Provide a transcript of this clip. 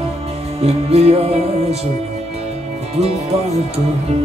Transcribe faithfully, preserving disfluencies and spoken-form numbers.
In the eyes of the blue bonnet girl.